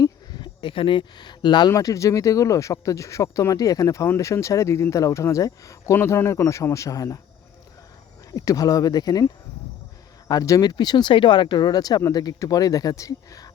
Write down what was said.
এখানে লাল মাটির জমিতেগুলো শক্ত শক্ত মাটি, এখানে ফাউন্ডেশন ছাড়ে 2-3 তলা উঠানো যায়, কোনো ধরনের কোনো সমস্যা হয় না। একটু ভালোভাবে দেখে নিন। আর জমির পিছন সাইডেও আর একটা রোড আছে, আপনাদেরকে একটু পরেই দেখাচ্ছি।